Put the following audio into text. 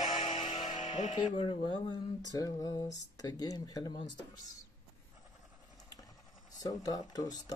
Okay, very well, and last game, Helimonsters. So tap to start.